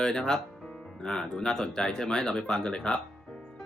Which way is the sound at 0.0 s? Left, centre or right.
Centre.